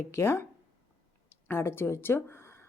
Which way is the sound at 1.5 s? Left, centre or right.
Left.